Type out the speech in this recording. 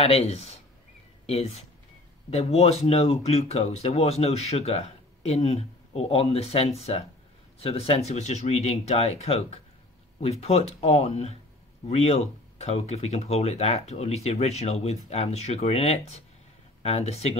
That is there was no glucose, there was no sugar in or on the sensor. So the sensor was just reading Diet Coke. We've put on real Coke, if we can call it that, or at least the original with the sugar in it, and the signal.